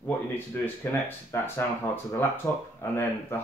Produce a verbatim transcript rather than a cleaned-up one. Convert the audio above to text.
What you need to do is connect that sound card to the laptop, and then the